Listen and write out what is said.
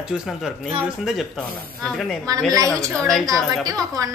చూసినంత వరకు నేను చూసిందే చెప్తా ఉన్నా, ఎందుకంటే నేను వేరేగా మనం లైవ్ చూడడం కాబట్టి ఒక 1.